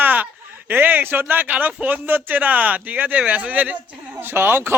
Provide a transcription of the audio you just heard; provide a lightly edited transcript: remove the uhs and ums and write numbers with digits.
এই শোন না, কারো ফোন ধরছে না, ঠিক আছে? মেসেজের সব।